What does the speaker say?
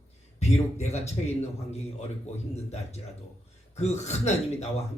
비록 내가 처해 있는 환경이 어렵고 힘든다 할지라도 그 하나님이 나와.